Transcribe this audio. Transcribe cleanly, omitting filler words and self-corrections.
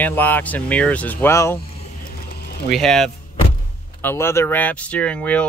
Locks and mirrors as well. We have a leather wrap steering wheel.